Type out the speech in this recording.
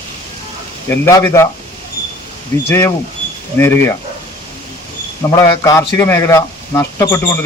എല്ലാവിധ വിജയവും നേരുകയാണ്. നമ്മുടെ കാർഷിക മേഖല നഷ്ടപ്പെട്ടുകൊണ്ടിരിക്കുന്ന.